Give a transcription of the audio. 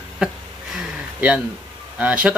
Yan. Shout